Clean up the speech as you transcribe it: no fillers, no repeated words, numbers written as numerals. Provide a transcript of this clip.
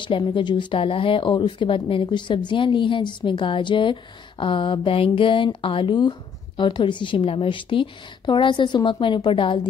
Lemon का juice डाला है। और उसके बाद मैंने कुछ सब्जियां ली हैं जिसमें गाजर, बैंगन, आलू और थोड़ी सी शिमला मिर्च थी। थोड़ा सा सुमक मैंने ऊपर डाल।